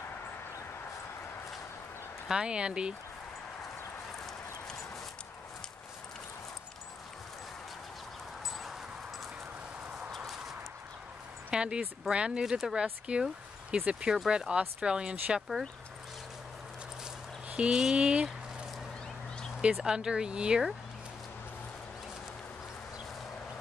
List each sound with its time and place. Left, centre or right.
2.2 s speech: centre
8.5 s clip-clop: centre
11.5 s a sound: centre
12.1 s speech: centre
17.5 s speech: right
19.7 s speech: centre